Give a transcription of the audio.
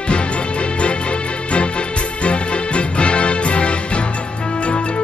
(no speech)